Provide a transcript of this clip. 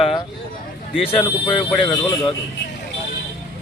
దేశానికి ఉపయోగపడే విధవలు కాదు.